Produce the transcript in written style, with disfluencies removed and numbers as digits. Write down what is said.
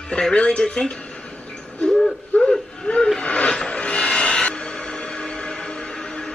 But I really did think.